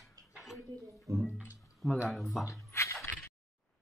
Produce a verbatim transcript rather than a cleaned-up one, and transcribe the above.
मजा आ गया, वाह।